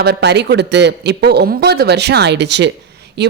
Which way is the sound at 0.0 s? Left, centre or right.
Right.